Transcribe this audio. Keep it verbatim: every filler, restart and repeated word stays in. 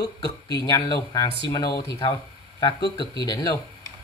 Cực kỳ nhanh luôn, hàng Shimano thì thôi, ra cước cực kỳ đỉnh luôn.